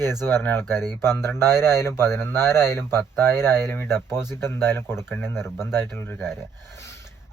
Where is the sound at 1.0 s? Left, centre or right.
Left.